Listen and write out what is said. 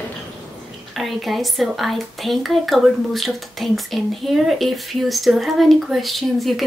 Alright guys, so I think I covered most of the things in here. If you still have any questions, you can